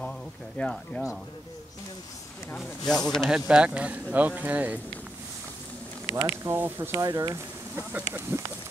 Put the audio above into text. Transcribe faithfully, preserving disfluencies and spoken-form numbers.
Oh, okay. Yeah, yeah. Yeah, we're gonna head back. Okay. Last call for cider.